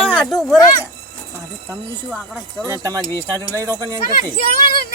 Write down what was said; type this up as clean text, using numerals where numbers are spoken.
આઢું ભરો. આઢું તમે શું આંકડા કરો? અને તમારે વેસાતું લઈ રોકો ને એમ કરતી.